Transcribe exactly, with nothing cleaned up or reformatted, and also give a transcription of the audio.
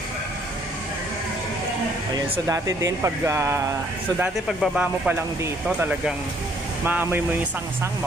Ayun, so dati din pag uh, so dati pagbaba mo pa lang dito, talagang maamoy mo yung sangsang.